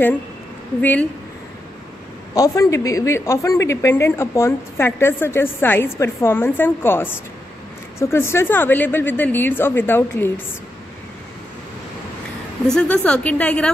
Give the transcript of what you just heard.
Will often be dependent upon factors such as size, performance and cost. So crystals are available with the leads or without leads. This is the circuit diagram.